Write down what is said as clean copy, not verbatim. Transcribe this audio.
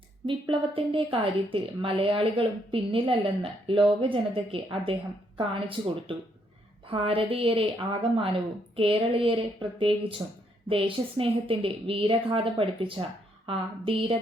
വിപ്ലവത്തിന്റെ കാര്യത്തിൽ മലയാളികളും പിന്നിലല്ലെന്ന് ലോകജനതയ്ക്ക് അദ്ദേഹം കാണിച്ചുകൊടുത്തു. ഭാരതീയരെ ആകമാനവും കേരളീയരെ പ്രത്യേകിച്ചും ദേശസ്നേഹത്തിന്റെ വീരഗാഥ പഠിപ്പിച്ച ആ ധീര.